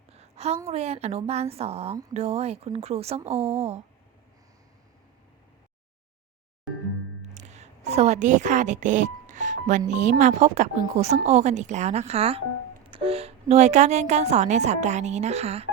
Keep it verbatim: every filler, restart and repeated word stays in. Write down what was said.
ห้องเรียนอนุบาลสอง โดยคุณครูส้มโอ สวัสดีค่ะเด็กๆ วันนี้มาพบกับคุณครูส้มโอกันอีกแล้วนะคะ หน่วยการเรียนการสอนในสัปดาห์นี้นะคะ